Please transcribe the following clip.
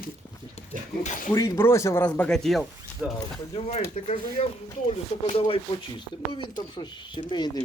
Курить бросил, разбогател. Да, понимаєте, кажу, я в долю, тільки давай почистимо. Ну, він там щось сімейний.